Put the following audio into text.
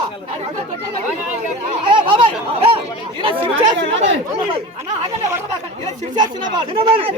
బాబాయ్, ఈయన శిర్ష చిన్నబాబు. అన్న, ఆగండి, వరదబాకండి. ఈయన శిర్ష చిన్నబాబు.